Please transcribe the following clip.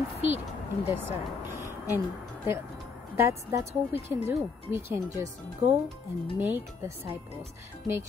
Feet in this earth. And that's what we can do. We can just go and make disciples. Make